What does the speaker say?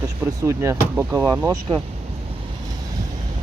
Також присутня бокова ножка.